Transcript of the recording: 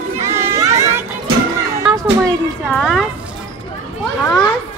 हाँस, म बनाइदिन्छु। हाँस हाँस।